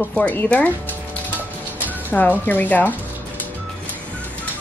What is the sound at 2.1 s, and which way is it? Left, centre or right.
Speech, left.